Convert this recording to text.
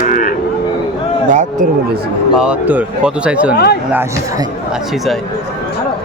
72 বলেছি। 72। কত চাইছে উনি? 80 চাই। 80 চাই।